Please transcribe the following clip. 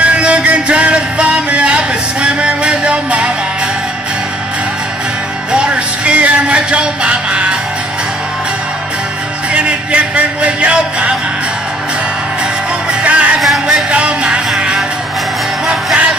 Looking, trying to find me, I'll be swimming with your mama. Water skiing with your mama. Skinny dipping with your mama. Scuba diving with your mama. Muck diving.